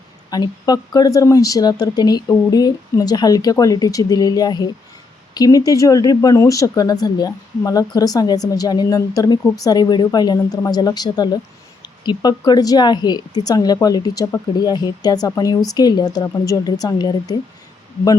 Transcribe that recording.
आणि पकड जर म्हणशीला तर त्यांनी एवढी म्हणजे हलक्या क्वालिटीची दिलेली आहे की मी ती ज्वेलरी बनवू शकना झाली मला खरं सांगायचं म्हणजे. आणि नंतर मी खूप सारे व्हिडिओ पाहिल्यानंतर माझ्या लक्षात आलं की पकड जी आहे ती चांगल्या क्वालिटीच्या पकडी आहे, त्याच आपण यूज केल्या तर आपण ज्वेलरी चांगल्या रीते.